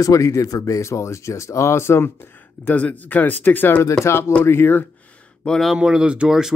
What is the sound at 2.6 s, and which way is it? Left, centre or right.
Speech, left.